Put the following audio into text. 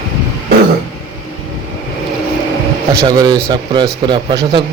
আশা করি সাবস্ক্রাইব করে পাশে থাকবেন।